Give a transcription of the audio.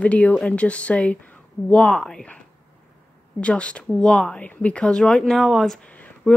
Video and just say why. Just why? Because right now I've